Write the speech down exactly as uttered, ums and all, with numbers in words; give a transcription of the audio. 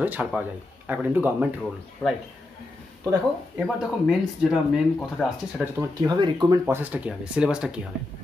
ছাড় পাওয়া যায় according to government rule, right? তো দেখো, এবার দেখো মেন্স যেটা মেন কথাতে আসছে সেটা হচ্ছে তোমার কীভাবে রিক্রুটমেন্ট প্রসেসটা কী হবে, সিলেবাসটা কী হবে।